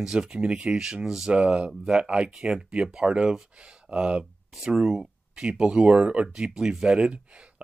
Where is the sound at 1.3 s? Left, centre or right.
Right.